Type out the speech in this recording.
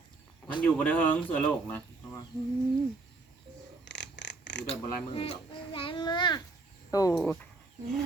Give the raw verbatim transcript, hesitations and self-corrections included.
มันอยู่บ่ได้เฮิงเสือโลกนะเพราะว่า อยู่ได้บ่หลายมือดอก โอ้